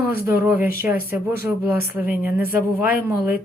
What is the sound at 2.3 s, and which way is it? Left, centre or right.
A woman's voice, left.